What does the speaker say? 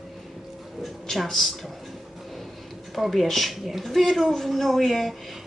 Ciasto powierzchnię wyrównuję.